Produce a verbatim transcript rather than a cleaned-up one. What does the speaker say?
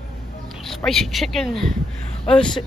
Spicy chicken.